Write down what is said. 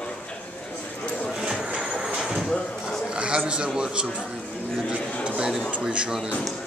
How does that work? So you're debating between Sean and